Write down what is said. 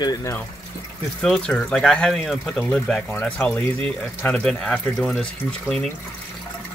Get it now. The filter, like I haven't even put the lid back on. That's how lazy I've kind of been after doing this huge cleaning.